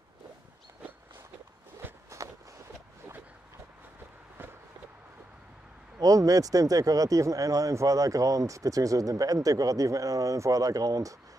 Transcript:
Und mit dem dekorativen Einhorn im Vordergrund, beziehungsweise den beiden dekorativen Einhörnern im Vordergrund,